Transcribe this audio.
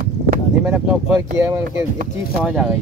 नहीं, मैंने अपना ऊपर किया है, मतलब कि एक चीज़ समझ आ गई।